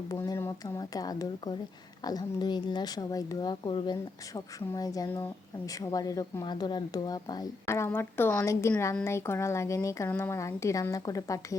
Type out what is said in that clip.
বোনের মতো আমাকে আদর করে। আলহামদুলিল্লাহ, সবাই দোয়া করবেন সব সময় যেন আমি সবার এরকম আদর আর দোয়া পাই। আর আমার তো অনেকদিন রান্নাই করা লাগেনি, কারণ আমার আন্টি রান্না করে পাঠিয়ে।